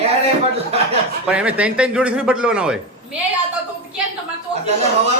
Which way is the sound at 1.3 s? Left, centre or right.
Centre.